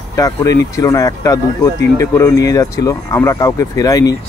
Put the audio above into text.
একটা করে নিচ্ছিল না, একটা দুটো তিনটে করেও নিয়ে যাচ্ছিল। আমরা কাউকে ফেরাইনি।